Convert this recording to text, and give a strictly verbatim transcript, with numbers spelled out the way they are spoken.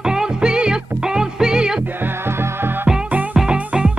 On see, on see.